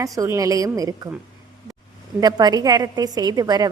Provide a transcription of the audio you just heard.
சூழ்நிலையும் இருக்கும். இந்த பரிகாரத்தை செய்து வர.